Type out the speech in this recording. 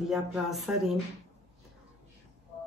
Yaprağı sarayım.